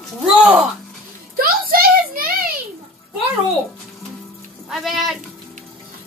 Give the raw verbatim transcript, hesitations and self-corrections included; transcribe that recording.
Ron! Don't say his name! Butthole! My bad.